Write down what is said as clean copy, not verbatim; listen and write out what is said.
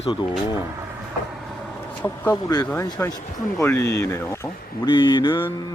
에서도 석각으로 해서 1시간 10분 걸리네요. 우리는